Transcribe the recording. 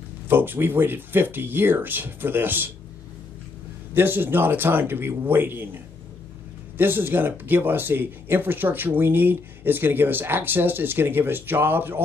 Folks, we've waited 50 years for this. This is not a time to be waiting. This is going to give us the infrastructure we need. It's going to give us access. It's going to give us jobs.